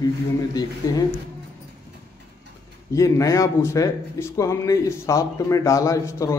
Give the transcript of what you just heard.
Video में देखते हैं। ये नया बुश है, इसको हमने इस शाफ्ट में डाला इस तरह।